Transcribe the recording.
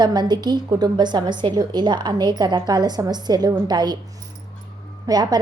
కొంతమందికి కుటుంబ సమస్యలు, ఇలా అనేక రకాల సమస్యలు ఉంటాయి. వ్యాపార.